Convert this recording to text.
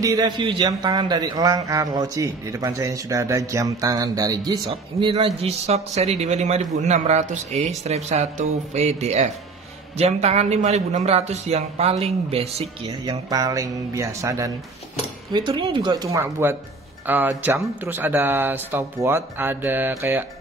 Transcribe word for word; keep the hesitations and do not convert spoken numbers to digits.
Di review jam tangan dari Elang Arloji. Di depan saya ini sudah ada jam tangan dari G-Shock. Inilah G-Shock seri D W lima ribu enam ratus E strip satu V D F. Jam tangan lima ribu enam ratus yang paling basic ya, yang paling biasa, dan fiturnya juga cuma buat uh, jam, terus ada stopwatch, ada kayak